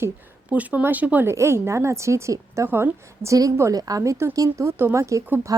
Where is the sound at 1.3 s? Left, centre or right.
Right.